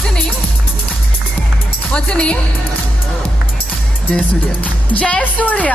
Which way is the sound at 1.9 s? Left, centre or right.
Left.